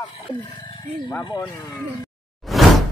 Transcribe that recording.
Babon.